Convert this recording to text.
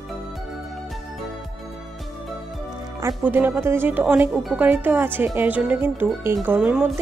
আর পুদিনা পাতাতে যেহেতু অনেক উপকারিতা আছে, এর জন্য কিন্তু এই গরমের মধ্যে।